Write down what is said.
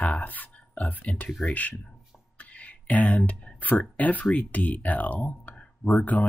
Path of integration. And for every dl, we're going